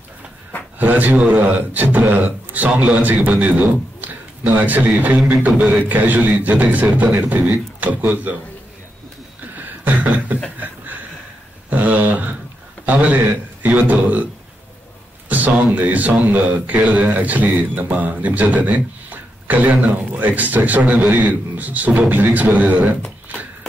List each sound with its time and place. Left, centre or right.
0.7 s speech: right
9.6 s beatboxing: right
11.7 s a sound: right
12.8 s a man's voice: right